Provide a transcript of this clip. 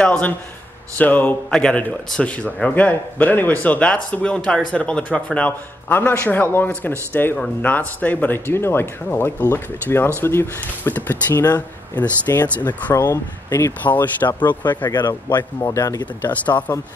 So I got to do it. So she's like, okay. But anyway, so that's the wheel and tire setup on the truck for now. I'm not sure how long it's going to stay or not stay, but I do know I kind of like the look of it, to be honest with you, with the patina and the stance and the chrome. They need polished up real quick. I got to wipe them all down to get the dust off them.